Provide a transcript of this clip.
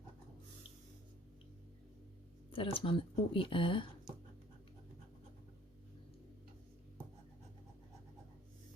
Teraz mamy U i E.